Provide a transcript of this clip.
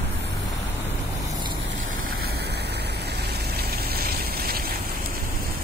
(no speech)